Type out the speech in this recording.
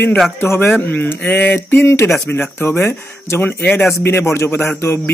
রাখতে হবে, তিনটে ডাস্টবিন রাখতে হবে। যেমন এ ডাস্টবিনে বর্জ্য পদার্থ, বি।